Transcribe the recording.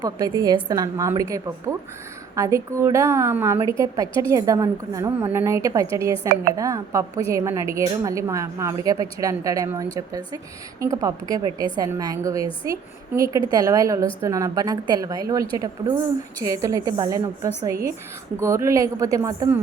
పప్పు అయితే చేస్తున్నాను, మామిడికాయ పప్పు. అది కూడా మామిడికాయ పచ్చడి చేద్దాం అనుకున్నాను. మొన్న నైటే పచ్చడి చేశాను కదా, పప్పు చేయమని అడిగారు. మళ్ళీ మామిడికాయ పచ్చడి అంటాడేమో అని చెప్పేసి ఇంకా పప్పుకే పెట్టేశాను మ్యాంగో వేసి. ఇంక ఇక్కడ తెల్లవాయలు ఒలుస్తున్నాను. అబ్బా, నాకు తెల్లవాయలు ఒలిచేటప్పుడు చేతులు అయితే భలే నొప్పి వస్తాయి. గోర్లు లేకపోతే మాత్రం.